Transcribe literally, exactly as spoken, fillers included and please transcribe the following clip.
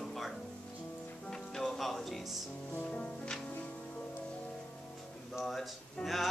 Pardon. No apologies. But now.